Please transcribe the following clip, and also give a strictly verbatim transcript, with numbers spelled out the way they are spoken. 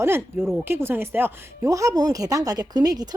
는 요렇게 구성했어요. 요 화분 개당 가격 금액이.